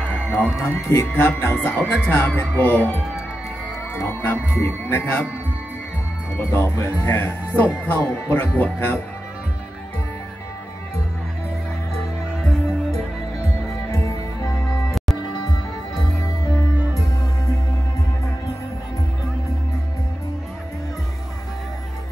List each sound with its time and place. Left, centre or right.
0.6 s speech: left
6.3 s speech: left
13.9 s music: left